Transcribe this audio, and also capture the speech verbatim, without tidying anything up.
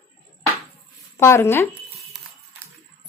பாருங்க.